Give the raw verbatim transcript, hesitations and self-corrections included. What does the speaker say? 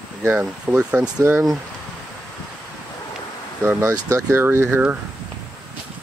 Again, fully fenced in. Got a nice deck area here.